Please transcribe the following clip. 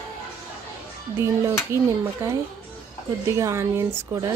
దీనిలోకి నిమ్మకాయ, కొద్దిగా ఆనియన్స్ కూడా.